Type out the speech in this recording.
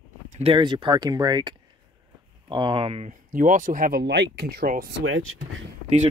There is your parking brake. You also have a light control switch. These are